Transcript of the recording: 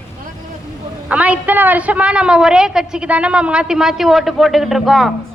அம்மா, இத்தனை வருஷமா நம்ம ஒரே கட்சிக்கு தானேம்மா மாத்தி மாத்தி ஓட்டு போட்டுக்கிட்டு இருக்கோம்.